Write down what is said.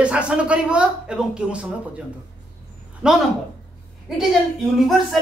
ଶାସନ କରିବ ଏବଂ କେଉଁ ସମୟ ପର୍ଯ୍ୟନ୍ତ। 9 number, it is an universal.